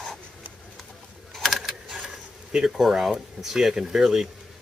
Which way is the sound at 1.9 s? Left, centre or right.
Right.